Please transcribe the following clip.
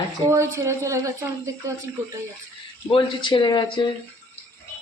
কই ছেড়ে চলে গেছে, আমি দেখতে পাচ্ছি গোটাই আছে। বলছি ছেড়ে গেছে।